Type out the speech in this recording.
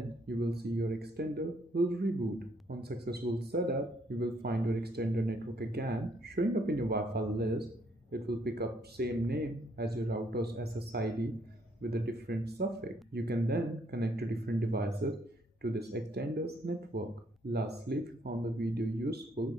You will see your extender will reboot. On successful setup, you will find your extender network again showing up in your Wi-Fi list. It will pick up same name as your router's SSID with a different suffix. You can then connect to different devices to this extender's network. Lastly, if you found the video useful,